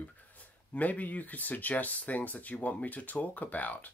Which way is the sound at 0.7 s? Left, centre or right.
Left.